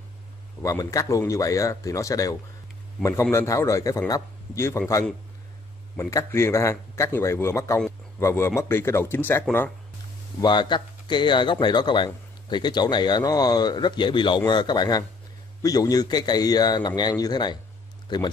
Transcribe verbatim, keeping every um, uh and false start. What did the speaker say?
Và mình cắt luôn như vậy thì nó sẽ đều. Mình không nên tháo rời cái phần nắp với phần thân, mình cắt riêng ra ha. Cắt như vậy vừa mất công và vừa mất đi cái độ chính xác của nó. Và cắt cái góc này đó các bạn, thì cái chỗ này nó rất dễ bị lộn các bạn ha. Ví dụ như cái cây nằm ngang như thế này thì mình